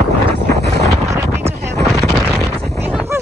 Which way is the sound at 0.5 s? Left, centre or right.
Right.